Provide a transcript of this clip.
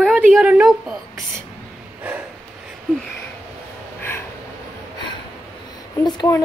Where are the other notebooks? I'm just going.